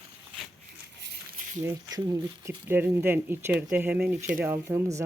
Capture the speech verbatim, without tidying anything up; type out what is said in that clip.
Ve çünkü diplerinden içeride hemen içeri aldığımız zaman.